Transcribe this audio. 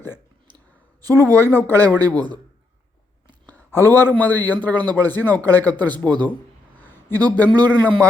ಸುಲಭವಾಗಿ ನಾವು ಕಳೆ ಹೊಡಿಬೋದು. ಹಲವಾರು ಮಾದರಿ ಯಂತ್ರಗಳನ್ನು ಬಳಸಿ ನಾವು ಕಳೆ ಕತ್ತರಿಸ್ಬೋದು. ಇದು ಬೆಂಗಳೂರಿನ ನಮ್ಮ.